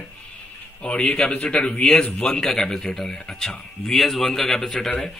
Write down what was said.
और ये capacitor VS1 का कैपेसिटर है। अच्छा, VS1 का कैपेसिटर है।